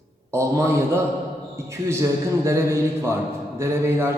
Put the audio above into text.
Almanya'da 200'e yakın derebeylik vardı. Derebeyler.